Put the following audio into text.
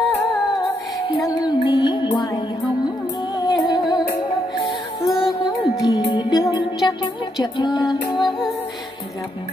Năn nỉ hoài không nghe, ước gì đơn trắc trở gặp.